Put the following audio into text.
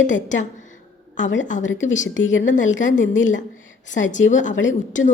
തെറ്റാ. അവൾ അവർക്ക് വിശദീകരണം നൽകാൻ നിന്നില്ല. സജീവ് അവളെ ഉറ്റുനോക്കി.